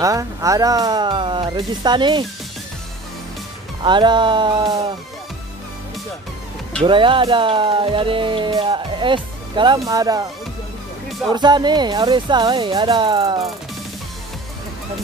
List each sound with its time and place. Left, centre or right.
0.0 s speech: centre
3.8 s speech: centre
6.8 s speech: right
11.3 s speech: centre